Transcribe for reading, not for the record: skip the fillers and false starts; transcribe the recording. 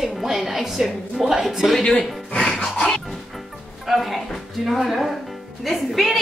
When? I said what? What are we doing? Okay. Do you know how to do it? This video.